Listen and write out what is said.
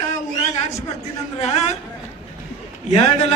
ಊರಾಗ ಆರಿಸಿ ಬರ್ತೀನಂದ್ರ 2.